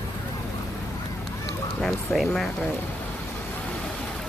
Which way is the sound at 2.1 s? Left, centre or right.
Centre.